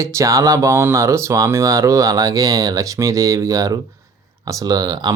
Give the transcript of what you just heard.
చాలా బాగున్నారు స్వామివారు, అలాగే లక్ష్మీదేవి గారు. అసలు.